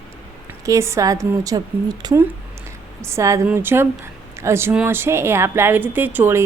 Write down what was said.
કે સ્વાદ મુજબ મીઠું, સ્વાદ મુજબ અજમો છે એ આપણે આવી રીતે ચોળી.